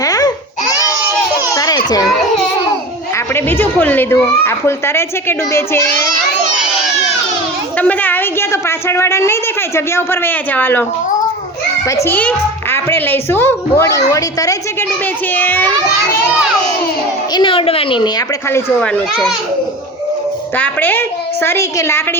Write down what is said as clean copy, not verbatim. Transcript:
હે, તરે છે. આપણે બીજું ફૂલ લીધું. આ ફૂલ તરે છે કે ડૂબે છે? તમે બધા આવી ગયા તો પાછળવાળાને નહીં દેખાય, જગ્યા ઉપર વયા જવાલો. પછી આપણે લઈશું હોડી. હોડી તરે છે કે ડૂબે છે? એને અડવાની નહીં, આપણે ખાલી જોવાનું છે. તો આપણે સરી કે લાકડી.